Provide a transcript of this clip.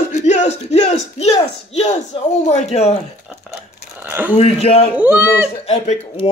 Yes, yes, yes, yes! Oh my god. We got the most epic